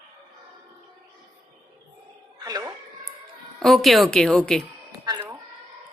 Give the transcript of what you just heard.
Hello. Okay. Hello.